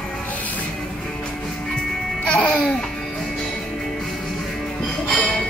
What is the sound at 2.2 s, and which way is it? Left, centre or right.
Music, centre.